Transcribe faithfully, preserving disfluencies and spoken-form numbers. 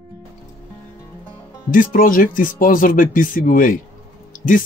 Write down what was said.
This project is sponsored by P C B Way. This